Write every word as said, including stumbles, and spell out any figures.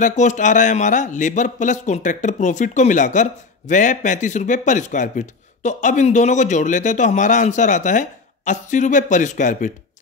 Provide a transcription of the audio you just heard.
Cost आ रहा है हमारा labour plus contractor profit को मिलाकर, वह है पैंतीस रुपये पर स्क्वायर फीट। तो अब इन दोनों को जोड़ लेते हैं तो हमारा आंसर आता है अस्सी रुपये पर स्क्वायर फीट।